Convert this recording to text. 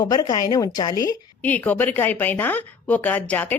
కొబ్బరికాయని ఉంచాలి. ఈ కొబ్బరికాయ పైన ఒక జాకెట్.